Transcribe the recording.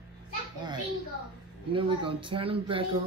All right. And then we're gonna turn them back over.